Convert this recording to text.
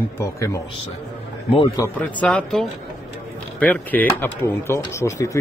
In poche mosse. Molto apprezzato perché appunto sostituisce.